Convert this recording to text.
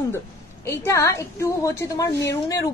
সুন্দর। এইটা একটু হচ্ছে তোমার মেরুনের।